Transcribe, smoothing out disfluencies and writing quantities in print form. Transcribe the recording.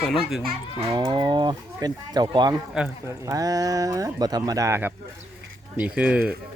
เปิดโรงกลึง อ๋อ เป็นเจ้าของ เออเปิดเอง ป๊าดบ่ธรรมดาครับ นี่คือ